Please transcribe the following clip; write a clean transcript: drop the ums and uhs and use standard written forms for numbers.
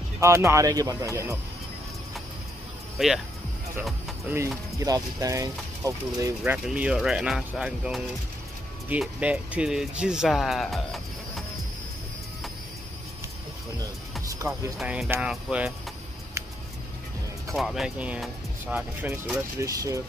No, I didn't get my drink yet, no. But yeah, so let me get off this thing. Hopefully they wrapping me up right now so I can go get back to the jizzab. I'm gonna scarf this thing down for and clock back in so I can finish the rest of this shift.